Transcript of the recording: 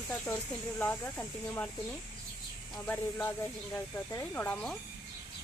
ಅಂತ ತೋರಿಸ್ತೀನಿ ರೀ. ವ್ಲಾಗ್ ಕಂಟಿನ್ಯೂ ಮಾಡ್ತೀನಿ. ಬರ್ರಿ, ವ್ಲಾಗ್ ಹೆಂಗಾಗ್ತದೆ ನೋಡಾಮು.